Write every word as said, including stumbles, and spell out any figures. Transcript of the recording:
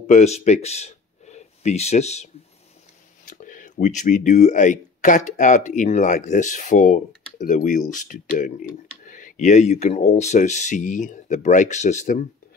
Perspex pieces, which we do a cut out in like this for the wheels to turn in. Here you can also see the brake system.